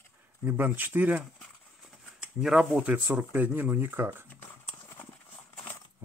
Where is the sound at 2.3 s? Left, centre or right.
Centre.